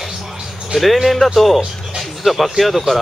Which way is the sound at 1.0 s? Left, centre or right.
Centre.